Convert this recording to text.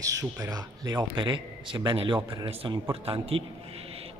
Supera le opere, sebbene le opere restano importanti.